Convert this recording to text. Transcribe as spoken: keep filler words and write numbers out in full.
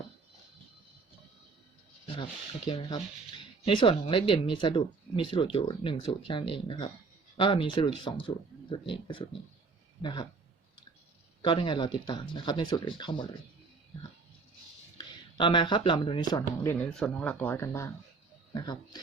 นะครับโอเคไหมครับ ในส่วนของเลขเด่นมีสะดุดมีสะดุดอยู่หนึ่งสูตรแค่นั้นเองนะครับเออมีสะดุดสองสูตรสูตรนี้กับสูตรนี้ นะครับ ก็ยังไงเราติดตามนะครับ ในสูตรอื่นเข้าหมดเลยนะครับ ต่อมาครับเรามาดูในส่วนของเด่นในส่วนของหลักร้อยกันบ้าง นะครับ